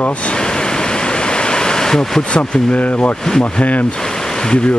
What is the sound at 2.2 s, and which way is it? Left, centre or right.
Speech, left.